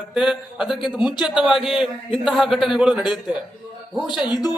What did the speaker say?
ಅದಕ್ಕಿಂತ ಮುಂಚಿತವಾಗಿ ಇಂತಹ ಘಟನೆಗಳು ನಡೆಯುತ್ತೆ. ಬಹುಶಃ ಇದು.